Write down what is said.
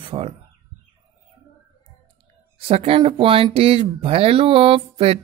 Second point is value of